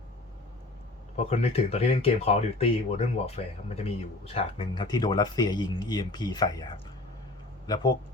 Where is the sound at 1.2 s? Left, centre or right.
Left.